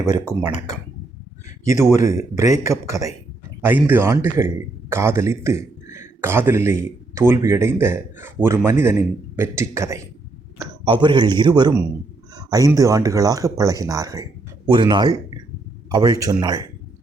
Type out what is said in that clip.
அனைவருக்கும் வணக்கம். இது ஒரு பிரேக்கப் கதை. 5 ஆண்டுகள் காதலித்து காதலிலே தோல்வியடைந்த ஒரு மனிதனின் வெற்றி கதை. அவர்கள் இருவரும் 5 ஆண்டுகளாக பழகினார்கள். ஒரு நாள் அவள் சொன்னாள்.